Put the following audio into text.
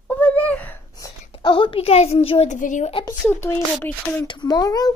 Over there. I hope you guys enjoyed the video. Episode 3 will be coming tomorrow.